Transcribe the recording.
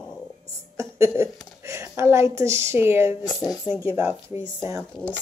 I like to share the scents and give out free samples.